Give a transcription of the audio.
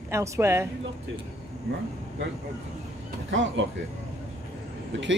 Elsewhere. You locked it. No, I can't lock it. The key.